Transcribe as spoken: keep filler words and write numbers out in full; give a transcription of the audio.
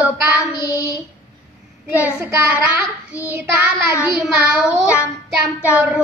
Kami. Sekarang kita lagi mau campur.